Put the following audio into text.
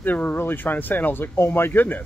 They were really trying to say, and I was like, oh my goodness.